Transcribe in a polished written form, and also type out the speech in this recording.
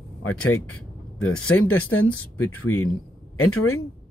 I take the same distance between entering